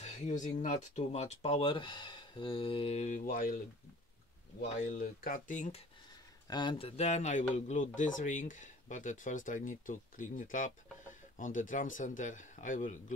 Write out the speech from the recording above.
Using not too much power while cutting, and then I will glue this ring, but at first I need to clean it up on the drum center. I will glue.